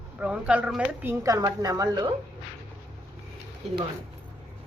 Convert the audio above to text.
Brown colour మీద pink అనమాట నెమళ్ళు. ఇదిగోండి.